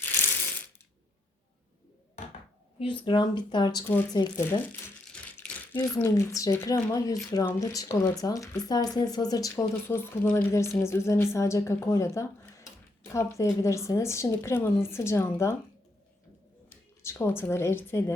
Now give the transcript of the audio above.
100 gram bitter çikolata ekledim. 100 mililitre krema, 100 gram da çikolata. İsterseniz hazır çikolata sos kullanabilirsiniz. Üzerine sadece kakaoyla da kaplayabilirsiniz. Şimdi kremanın sıcağında çikolataları eritelim.